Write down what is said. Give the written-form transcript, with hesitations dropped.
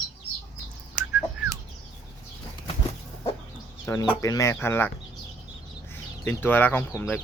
ตัวนี้เป็นแม่พันธุ์หลัก เป็นตัวรักของผมเลย